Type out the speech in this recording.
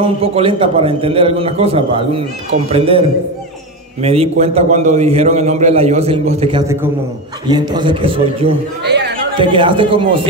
Un poco lenta para entender algunas cosas, para comprender. Me di cuenta cuando dijeron el nombre de la Jocelyn, vos te quedaste como, ¿y entonces qué soy yo? Te quedaste como si.